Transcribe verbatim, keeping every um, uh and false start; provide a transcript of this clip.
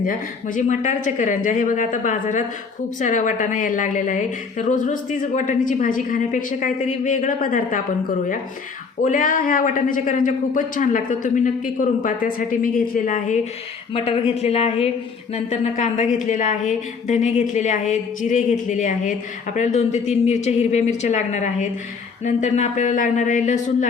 म्हणजे मटारच्या करंज्या. हे बघा, आता बाजारात खूप सारा वाटाणा यायला लागलेला आहे. तर रोज रोज तीच वाटाण्याची भाजी खाण्यापेक्षा काहीतरी वेगळा पदार्थ आपण करूया. ओल्या ह्या वाटाण्याच्या करंज्या खूपच छान लागतात, तुम्ही नक्की करून पहा. त्यासाठी मी घेतलेला आहे मटर घेतलेला आहे, नंतर ना कांदा घेतलेला आहे, धने घेतलेले आहेत, जिरे घेतलेले आहेत. आपल्याला दोन ते तीन मिरच्या, हिरव्या मिरच्या लागणार आहेत. नंतर ना आपल्याला लागणार आहे लसूण.